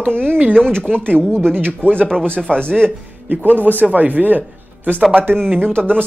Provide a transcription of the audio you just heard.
Um milhão de conteúdo ali, de coisa pra você fazer, e quando você vai ver, você tá batendo no inimigo, tá dando